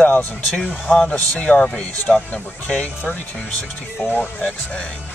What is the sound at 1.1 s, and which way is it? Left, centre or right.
Speech, left.